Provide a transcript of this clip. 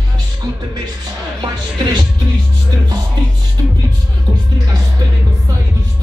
Escuta-me estes mais três tristes, travestidos, estúpidos, com estrica à espera que eu saia do.